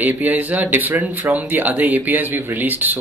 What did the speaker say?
APIs are different from the other APIs we've released so